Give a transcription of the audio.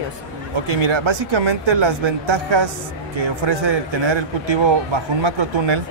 Ok, mira, básicamente las ventajas que ofrece el tener el cultivo bajo un macrotúnel.